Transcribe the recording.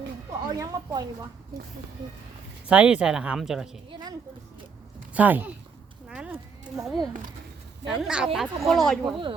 เอายังมาปล่อยวะ ใส่ใส่ละหำจระเข้ นั่นจระเข้ ใส่ นั่นหมอมุมนั่นอาปากเขาลอยอยู่